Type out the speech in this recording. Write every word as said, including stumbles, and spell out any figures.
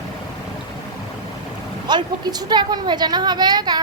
অল্প কিছুটা এখন ভেজানো হবে, কারণ।